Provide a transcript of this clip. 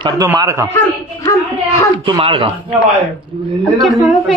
अब तो मार खा, तू मार खा। अब क्या खाऊं?